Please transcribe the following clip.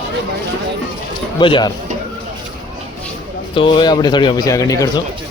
બજાર. તો હવે આપણે થોડી વાર પછી આગળ નીકળશું.